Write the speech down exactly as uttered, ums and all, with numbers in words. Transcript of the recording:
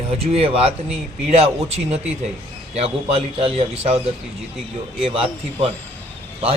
હજુ એ વાતની પીડા ઓછી નથી થઈ ત્યાં ગોપાલ ઇટાલિયા વિસાવદરથી જીતી ગયો, એ વાતથી પણ.